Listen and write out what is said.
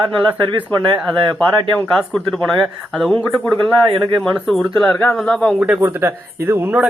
நல்லா சர்வீஸ் பண்ண, அதை பாராட்டி அவங்க காசு கொடுத்துட்டு போனாங்க. அதை உங்ககிட்ட கொடுக்கலாம் எனக்கு மனசு உறுத்தலா இருக்கு, அதனால தான் உங்ககிட்ட கொடுத்துட்டேன். இது உன்னோட.